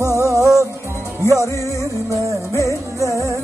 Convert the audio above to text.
Yarı vermem ellere.